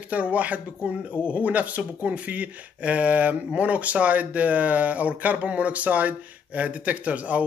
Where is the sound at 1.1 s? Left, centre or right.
Left.